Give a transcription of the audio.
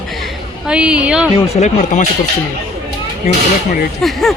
ಅಯ್ಯೋ. ನೀವು ಸೆಲೆಕ್ಟ್ ಮಾಡಿ, ತಮಾಷೆ ತೋರಿಸ್ತೀನಿ. ನೀವು ಸೆಲೆಕ್ಟ್ ಮಾಡಿ ಹೇಳ್ತೀನಿ.